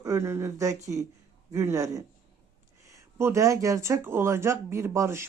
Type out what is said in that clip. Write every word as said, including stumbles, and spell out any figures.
Önünüzdeki günleri. Bu da gerçek olacak bir barış.